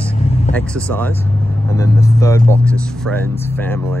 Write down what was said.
Exercise. And then the third box is friends, family.